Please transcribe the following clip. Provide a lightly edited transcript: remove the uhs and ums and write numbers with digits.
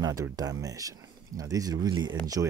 Another dimension. Now this is really enjoyable.